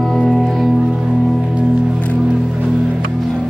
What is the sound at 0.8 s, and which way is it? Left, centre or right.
Music, centre.